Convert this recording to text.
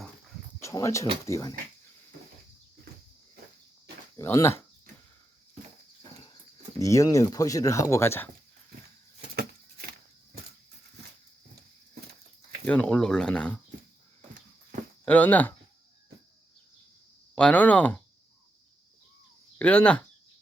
총알처럼 뛰어가네. 언나. 네 영역 표시를 하고 가자. 이거는 올라올라나. 이리 온나. 와노노. 이리 온나.